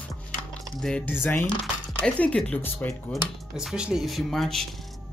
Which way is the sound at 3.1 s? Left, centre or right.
Centre.